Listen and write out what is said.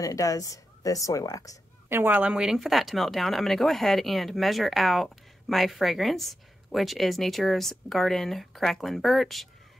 Than it does this soy wax. And while I'm waiting for that to melt down, I'm going to go ahead and measure out my fragrance, which is Nature's Garden Cracklin' Birch.